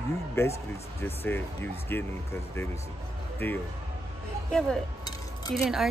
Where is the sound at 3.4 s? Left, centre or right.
Centre.